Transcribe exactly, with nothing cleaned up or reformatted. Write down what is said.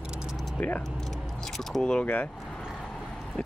But yeah, super cool little guy.